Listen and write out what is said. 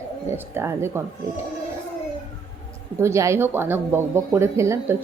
ব্যাস তাহলে কমপ্লিট। তো যাই হোক, অনেক বক বক করে ফেললাম। তো।